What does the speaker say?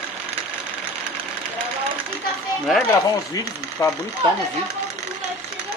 Né? Gravar uns vídeos, ficar bonitão nos vídeos.